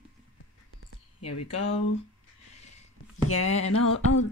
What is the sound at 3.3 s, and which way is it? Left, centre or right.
Speech, left.